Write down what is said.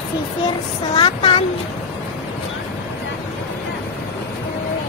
Pesisir Selatan.